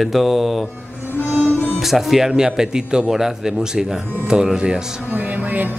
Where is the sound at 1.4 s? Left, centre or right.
Left.